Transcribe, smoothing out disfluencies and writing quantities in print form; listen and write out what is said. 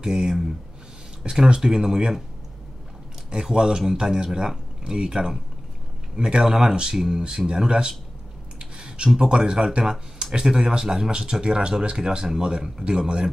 Que es que no lo estoy viendo muy bien. He jugado dos montañas, ¿verdad? Y claro, me queda una mano sin llanuras. Es un poco arriesgado el tema. Es cierto que llevas las mismas 8 tierras dobles que llevas en el Modern. Digo, en Modern.